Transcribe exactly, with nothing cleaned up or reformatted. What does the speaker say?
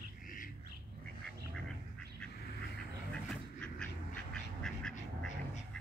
(no speech)